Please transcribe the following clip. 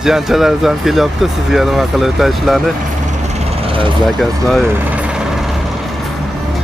Jiyanchalar ham kelyapti, sizga nima qilib tashlarni. Zakasnoy.